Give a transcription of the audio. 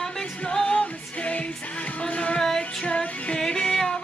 Makes no mistakes. On the right track, baby. I